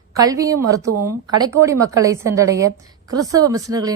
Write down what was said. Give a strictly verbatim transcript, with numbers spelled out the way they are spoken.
கல்வியும் மருத்துவமும் கடைக்கோடி மக்களை சென்றடைய கிறிஸ்தவ மிஷனரிகளின்.